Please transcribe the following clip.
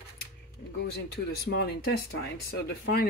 It goes into the small intestine, so the finer